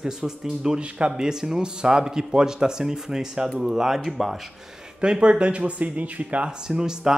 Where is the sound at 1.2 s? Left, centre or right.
Centre.